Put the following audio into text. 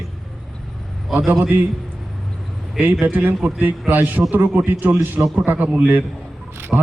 অদ্যাবধি এই ব্যাটালিয়ন কর্তৃক প্রায় 17 কোটি 40 লক্ষ টাকা মূল্যের।